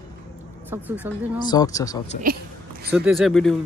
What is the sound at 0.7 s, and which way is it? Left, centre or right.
Speech, centre.